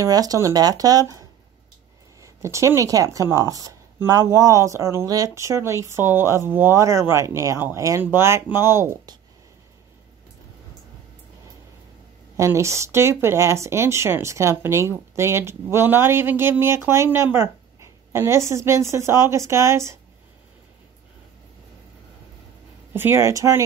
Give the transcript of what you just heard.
The rust on the bathtub, the chimney cap come off. My walls are literally full of water right now and black mold. And the stupid ass insurance company, they will not even give me a claim number. And this has been since August, guys. If you're an attorney